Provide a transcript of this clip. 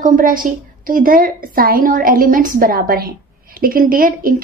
कुंभ राशि, तो इधर साइन और एलिमेंट्स बराबर हैं, लेकिन डियर।